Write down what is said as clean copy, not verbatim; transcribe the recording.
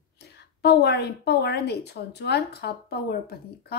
Power in power a neih chhawn chuan kha power pahnih kha.